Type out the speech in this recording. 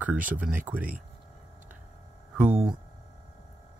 Workers of iniquity, who